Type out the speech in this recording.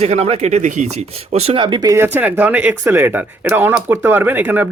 যেখানে আমরা কেটে দেখিয়েছি। ওর সঙ্গে আপনি পেয়ে যাচ্ছেন এক ধরনের এক্সেলারেটার, এটা অন অফ করতে পারবেন। এখানে আপনি।